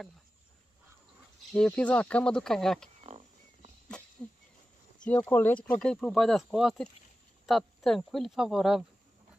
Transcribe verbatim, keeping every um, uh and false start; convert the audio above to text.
E eu fiz uma cama do caiaque. Tirei o colete, coloquei por baixo das costas e tá tranquilo e favorável.